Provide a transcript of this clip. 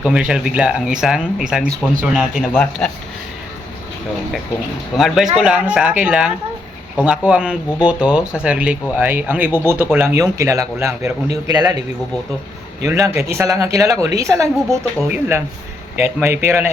Commercial bigla ang isang sponsor natin na bata. So, kung advice ko lang, sa akin lang, kung ako ang buboto sa sarili ko ay, ang ibuboto ko lang yung kilala ko lang. Pero kung di ko kilala, di ko ibuboto. Yun lang, kahit isa lang ang kilala ko, di isa lang ibuboto ko, yun lang. Kahit may pera na.